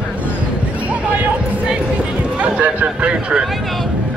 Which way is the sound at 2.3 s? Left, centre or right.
Right.